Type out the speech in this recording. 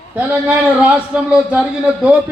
తెలంగాణ రాష్ట్రంలో జరిగిన దోపిడీ.